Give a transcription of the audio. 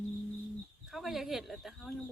เขาก็อยากเฮ็ดแหละ แต่เฮายังบ